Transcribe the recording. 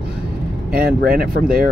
and ran it from there.